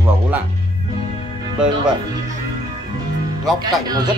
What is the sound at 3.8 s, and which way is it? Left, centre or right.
Speech, centre.